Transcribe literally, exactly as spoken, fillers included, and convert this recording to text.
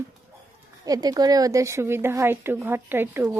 এতে করে ওদের সুবিধা হয়, একটু ঘরটা একটু।